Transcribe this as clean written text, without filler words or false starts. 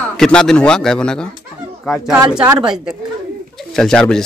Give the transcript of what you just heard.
कितना दिन हुआ गायब होने का? काल 4 बजे तक। चल 4 बजे।